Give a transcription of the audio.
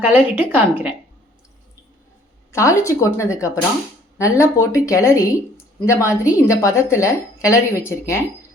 கிளறிட்டு காமிக்கிறேன். தாளித்து கொட்டினதுக்கப்புறம் நல்லா போட்டு கிளறி இந்த மாதிரி இந்த பதத்தில் கிளறி வச்சுருக்கேன்.